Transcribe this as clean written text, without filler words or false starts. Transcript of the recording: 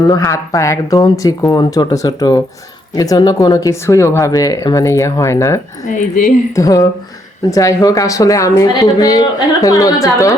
হাত পা একদম চিকন, ছোট ছোট, এজন্য কোনো কিছুই ওভাবে মানে ইয়ে হয় না। এই যে। তো যাই হোক, আসলে আমি খুবই লজ্জিত।